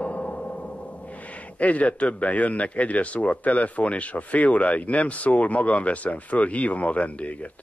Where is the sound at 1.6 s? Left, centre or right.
Left.